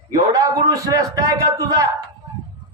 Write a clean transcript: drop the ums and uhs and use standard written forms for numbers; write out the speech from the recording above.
एवढा गुरु श्रेष्ठ आहे का तुझा?